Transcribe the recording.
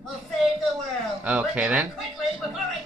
Will save the world. Okay then. Quickly before I